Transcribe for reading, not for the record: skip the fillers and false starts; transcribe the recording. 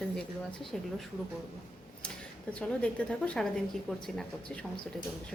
যেগুলো আছে সেগুলো শুরু করব। তো চলো দেখতে থাকো সারাদিন কী করছি না করছি সমস্তটাই তোমাদের।